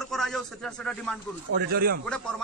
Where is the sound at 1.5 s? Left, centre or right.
Right.